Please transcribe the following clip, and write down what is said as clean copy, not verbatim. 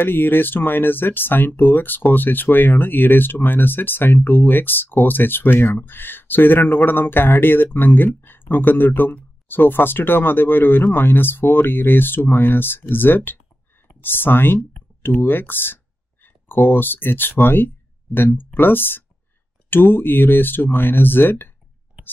E raise to minus z sine 2x cos h y ആണ്. E raise to minus z sine 2x cos h y ആണ്. So ഇത് രണ്ടും കൂടെ നമുക്ക് add ചെയ്തിട്ടുണ്ടെങ്കിൽ നമുക്ക് എന്ത് കിട്ടും? So first term അതേപോലെ വരും, minus 4 e raise to minus z sine 2x cos h y, then plus 2 e raise to minus z.